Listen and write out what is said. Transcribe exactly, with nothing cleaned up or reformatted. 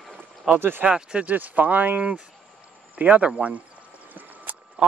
I'll just have to just find the other one.